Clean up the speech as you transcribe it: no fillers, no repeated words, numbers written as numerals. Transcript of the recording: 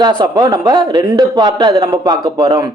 அப்போ நம்ம ரெண்டு பார்ட்டாக இதை நம்ம பார்க்க போகிறோம்.